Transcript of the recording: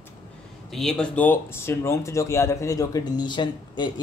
तो ये बस दो सिंड्रोम थे जो कि याद रखने थे, जो कि डिलीशन।